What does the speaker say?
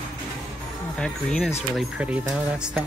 Oh, that green is really pretty though. That's the